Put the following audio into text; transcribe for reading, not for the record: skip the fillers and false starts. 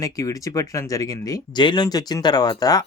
విడిచిపెట్టడం జరిగింది. జైలు నుంచి వచ్చిన తర్వాత.